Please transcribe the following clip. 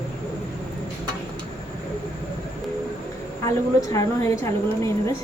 আলুগুলো ছাড়ানো হয়ে গেছে, আলুগুলো আমি এইভাবে।